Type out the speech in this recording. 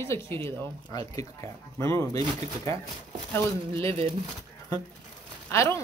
He's a cutie though. I'd kick a cat. Remember when baby kicked a cat? I was livid. I don't.